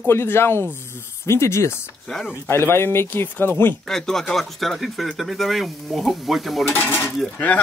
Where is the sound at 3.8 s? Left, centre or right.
Centre.